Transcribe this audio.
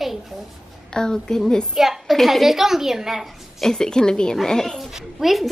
Table. Oh goodness. Yeah, because it's going to be a mess. Is it going to be a mess? We've